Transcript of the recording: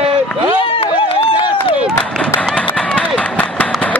Okay, that's it. Hey.